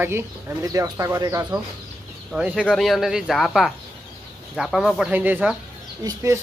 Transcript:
लागि हामीले व्यवस्था गरेका छौँ। यसै गरी यहाँनिर झापामा पठाइँदैछ। स्पेस।